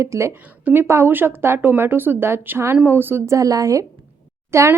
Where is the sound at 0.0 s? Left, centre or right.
Right.